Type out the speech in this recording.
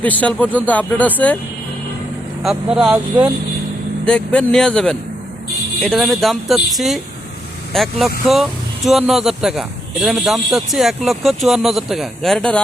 সাল পর্যন্ত আপডেট আছে। আপনারা আসবেন, দেখবেন, নিয়ে যাবেন। এটার আমি দাম চাচ্ছি 1,54,000 টাকা। এটার আমি দাম চাচ্ছি 1,54,000 টাকা। গাড়িটা।